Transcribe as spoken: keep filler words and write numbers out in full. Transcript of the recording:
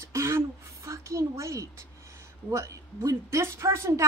And fucking wait. What, when this person dies,